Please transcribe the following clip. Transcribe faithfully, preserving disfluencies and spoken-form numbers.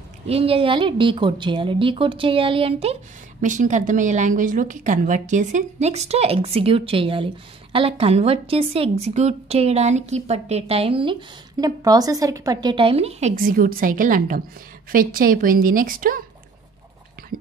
ఏం చేయాలి? డీకోడ్ చేయాలి. డీకోడ్ చేయాలి అంటే మిషన్కి అర్థమయ్యే లాంగ్వేజ్లోకి కన్వర్ట్ చేసి నెక్స్ట్ ఎగ్జిక్యూట్ చేయాలి. అలా కన్వర్ట్ చేసి ఎగ్జిక్యూట్ చేయడానికి పట్టే టైంని, అంటే ప్రాసెసర్కి పట్టే టైంని ఎగ్జిక్యూట్ సైకిల్ అంటాం. ఫెచ్ అయిపోయింది. నెక్స్ట్.